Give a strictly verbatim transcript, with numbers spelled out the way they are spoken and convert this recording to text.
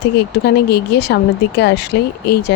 থেকে একটুখানি এগিয়ে সামনের দিকে আসলেই এই।